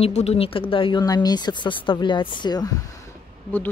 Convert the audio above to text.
Не буду никогда ее на месяц оставлять. Буду.